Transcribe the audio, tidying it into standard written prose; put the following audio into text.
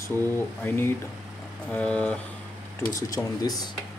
So I need to switch on this.